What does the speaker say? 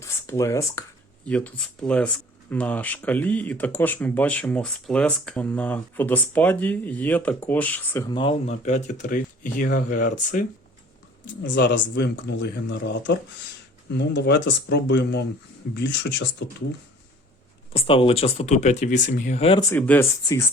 Всплеск. Є тут сплеск на шкалі, і також ми бачимо всплеск на водоспаді. Є також сигнал на 5,3 ГГц. Зараз вимкнули генератор. Ну, давайте спробуємо більшу частоту. Поставили частоту 5,8 ГГц, і десь в цій